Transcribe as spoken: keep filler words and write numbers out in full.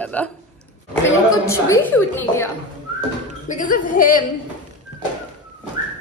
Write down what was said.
मैंने कुछ भी शूट नहीं किया because of him.